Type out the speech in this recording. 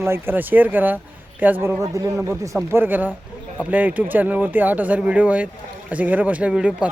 Like करा, share करा. त्याचबरोबर दिलेल्या नंबरवरती संपर्क करा. आपल्या यूट्यूब चॅनलवरती 8000 व्हिडिओ आहेत. असे घर बसल्या व्हिडिओ पाहता.